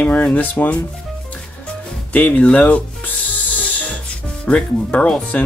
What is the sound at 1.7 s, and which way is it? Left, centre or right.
Music, left.